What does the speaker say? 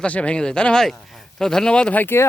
বাতাসে ভেঙে যায়, তাই না ভাই? তো ধন্যবাদ ভাইকে।